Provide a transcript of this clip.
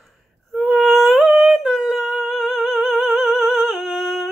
And